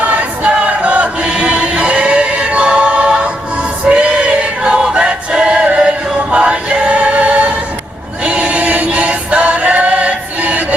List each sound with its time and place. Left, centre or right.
0.0 s choir: right
3.8 s music: right
4.6 s choir: centre